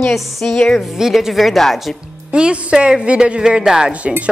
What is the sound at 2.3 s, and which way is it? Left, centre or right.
Speech, right.